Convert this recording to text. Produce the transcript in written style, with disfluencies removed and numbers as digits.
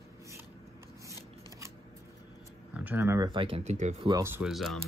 I'm trying to remember if I can think of who else was